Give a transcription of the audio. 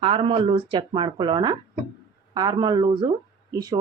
Armhole loose check ಮಾಡ್ಕೊಳ್ಳೋಣ. Armhole loose ಈ.